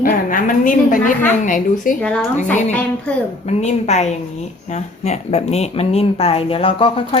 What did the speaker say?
น้ำมันนิ่มไปนิดนึงไหนดูซิ เดี๋ยวเราต้องใส่แป้งเพิ่ม มันนิ่มไปอย่างนี้นะเนี่ยแบบนี้มันนิ่มไป เดี๋ยวเราก็ค่อยๆ